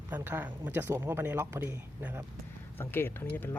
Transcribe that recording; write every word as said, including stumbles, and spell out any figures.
ด้านข้างมันจะสวมเข้าไปในล็อกพอดีนะครับ สังเกตตรงนี้จะเป็นล็อก